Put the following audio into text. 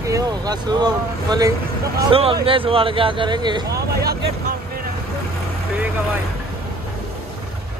ये होगा शुभम मलिक, शुभम देशवाल क्या करेंगे। ठीक है भाई।